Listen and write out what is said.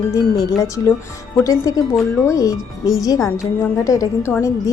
দিন মেঘলা ছিল। হোটেল থেকে বললো এই যে কাঞ্চনজঙ্ঘাটা, এটা কিন্তু অনেক দিন।